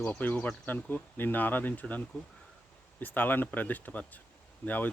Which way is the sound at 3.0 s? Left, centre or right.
Left.